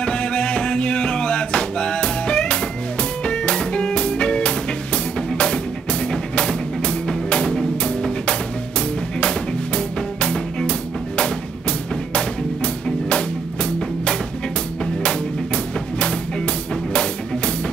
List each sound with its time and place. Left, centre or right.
0.0 s music: left
12.8 s music: left
15.0 s drum kit: left